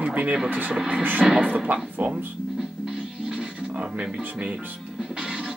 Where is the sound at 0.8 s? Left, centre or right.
Centre.